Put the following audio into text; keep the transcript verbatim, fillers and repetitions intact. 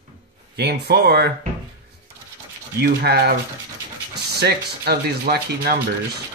Game four, you have six of these lucky numbers.